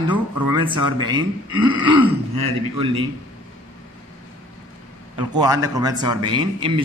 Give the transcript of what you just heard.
عنده 449. هذه بيقول لي القوة عندك 449 m.